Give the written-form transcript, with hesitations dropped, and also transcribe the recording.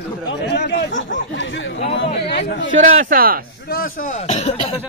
16,000۔ 16,000۔